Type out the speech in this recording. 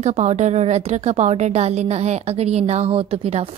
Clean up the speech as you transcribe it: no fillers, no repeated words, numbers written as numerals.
का पाउडर और अदरक का पाउडर डाल लेना है। अगर ये ना हो तो फिर आप।